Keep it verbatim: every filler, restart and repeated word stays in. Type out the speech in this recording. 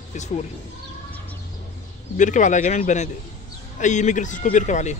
فسفوري، بيركب على جميع البنادق، اي مجرى سكوب يركب عليه.